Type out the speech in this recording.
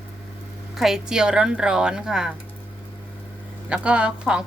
ไข่เจียวร้อนๆ ค่ะ แล้วก็ของ